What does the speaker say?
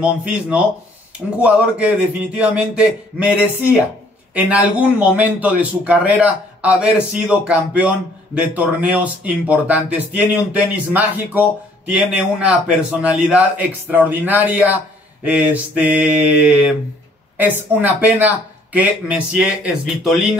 Monfils, ¿no? Un jugador que definitivamente merecía en algún momento de su carrera haber sido campeón de torneos importantes. Tiene un tenis mágico, tiene una personalidad extraordinaria. Es una pena que Monsieur Svitolina